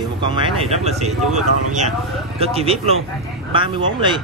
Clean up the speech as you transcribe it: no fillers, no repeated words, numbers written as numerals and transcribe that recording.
Một con máy này rất là xịn chú bà con luôn nha, cực kỳ VIP luôn, 34 ly.